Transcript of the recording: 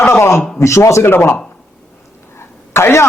പണം? വിശ്വാസികളുടെ പണം. കഴിഞ്ഞ